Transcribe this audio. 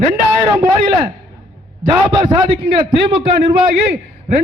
2000 கோடியில ஜாபர் சாதிக்குங்கிற திமுக நிர்வாகி.